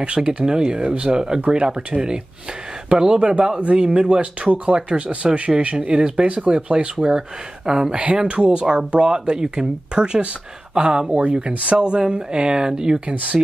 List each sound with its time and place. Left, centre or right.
0.0 s speech: right
7.9 s speech: right
13.1 s speech: right